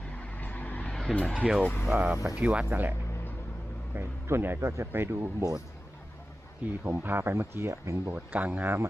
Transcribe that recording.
ขึ้นมาเที่ยว ไปที่วัดนั่นแหละ ไปส่วนใหญ่ก็จะไปดูโบสถ์ ที่ผมพาไปเมื่อกี้เป็นโบสถ์กลางน้ำ